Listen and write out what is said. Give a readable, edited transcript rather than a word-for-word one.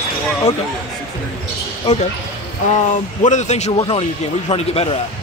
Okay. Yeah, 6'3", yeah, 6'3". Okay. What are the things you're working on in your game? What are you trying to get better at?